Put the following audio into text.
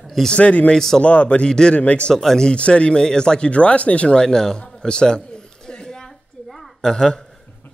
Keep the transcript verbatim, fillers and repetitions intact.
He said he made salah, but he didn't make salah. And he said he made, it's like you're dry snitching right now. What's that? And after that. Uh-huh.